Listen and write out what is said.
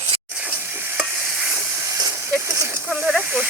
একটু কিছুক্ষণ ধরে।